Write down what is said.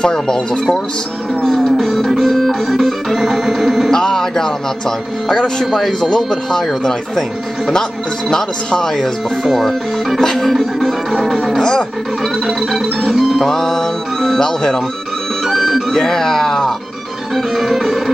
Fireballs, of course. Ah, I got him that time. I gotta shoot my eggs a little bit higher than I think, but not as high as before. Come on, that'll hit him. Yeah!